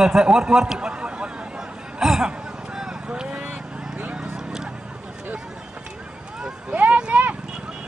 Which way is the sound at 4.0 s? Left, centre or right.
Right.